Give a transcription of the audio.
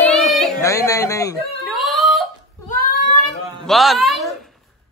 नहीं नहीं नहीं, 2 1। 1।